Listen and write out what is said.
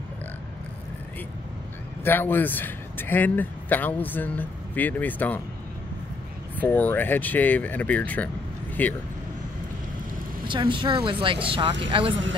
That was 10,000 Vietnamese dong for a head shave and a beard trim here. Which I'm sure was like shocking. I wasn't